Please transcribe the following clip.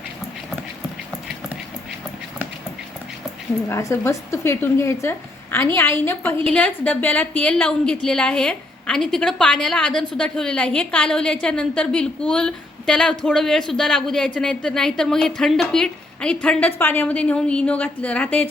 हे बघा, असं मस्त फेटून घ्यायचं. आणि आईनं पहिलंच डब्याला तेल लावून घेतलेलं आहे आणि तिकडं पाण्याला आदनसुद्धा ठेवलेलं आहे. हे कालवल्याच्या नंतर बिलकुल त्याला थोडं वेळसुद्धा लागू द्यायचं नाही, तर नाहीतर मग हे थंड पीठ आणि थंडच पाण्यामध्ये नेऊन इनो घातलं राहतं.